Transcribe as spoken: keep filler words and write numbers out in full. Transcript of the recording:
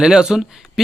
असून.